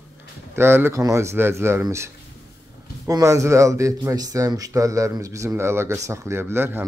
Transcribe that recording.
Dəyərli kanal izləyicilərimiz, bu mənzili əldə etmək istəyən müştərilərimiz bizimlə əlaqə saxlaya bilər.